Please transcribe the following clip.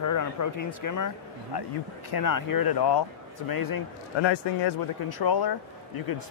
Heard on a protein skimmer. You cannot hear it at all. It's amazing. The nice thing is with a controller, you could